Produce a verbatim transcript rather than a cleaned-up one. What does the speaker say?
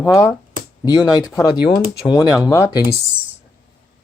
화, 리유나이트 파라디온, 종원의 악마, 데미스.